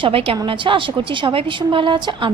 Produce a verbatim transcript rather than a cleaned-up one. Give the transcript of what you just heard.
সবাই কেমন আছো? আশা করছি সবাই ভীষণ ভালো আছো।